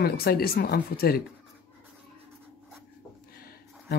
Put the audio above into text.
Oxide اسمه amphoteric.